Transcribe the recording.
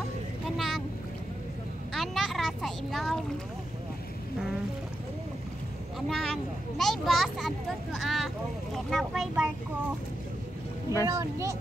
Kanang ana ra sa ilaw. Anang nay bus adto to ah. Kay napay barko. Pero di.